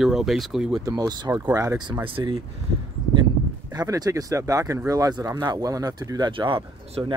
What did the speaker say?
Basically with the most hardcore addicts in my city, and having to take a step back and realize that I'm not well enough to do that job. So now